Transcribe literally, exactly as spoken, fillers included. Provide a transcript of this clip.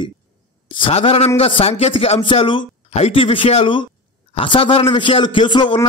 సాధారణంగా సాంకేతిక అంశాలు, IT విషయాలు, అసాధారణ విషయాలు కేసులో ఉన్న